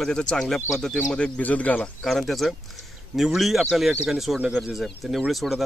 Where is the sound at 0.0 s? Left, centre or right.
Centre.